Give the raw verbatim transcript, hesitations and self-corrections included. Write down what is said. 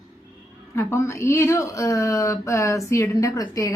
അപ്പം ഈ ഒരു സീഡിന്റെ പ്രത്യേകത.